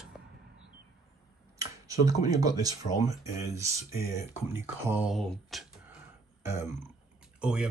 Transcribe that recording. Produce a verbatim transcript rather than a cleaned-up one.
So the company I got this from is a company called um, O E M.